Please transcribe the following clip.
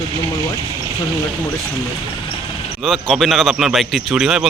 14 নম্বর word, শ্মশানঘাট মোড়ের সামনে। দাদা, কবে নাগাদ আপনার বাইকটি চুরি হয় এবং